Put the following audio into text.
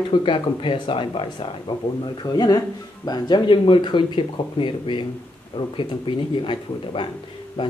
ធ្វើការ compare side by side បងប្អូនមើលឃើញណាបាទអញ្ចឹងយើងមើលឃើញភាពខុសគ្នារវាងរូបភាពទាំងពីរនេះយើងអាចធ្វើទៅបានបាទ។